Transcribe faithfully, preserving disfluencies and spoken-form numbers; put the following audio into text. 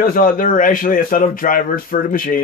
Because uh, they're actually a set of drivers for the machine.